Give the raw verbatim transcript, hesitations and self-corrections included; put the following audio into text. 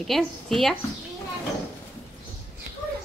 કેમ જીયા?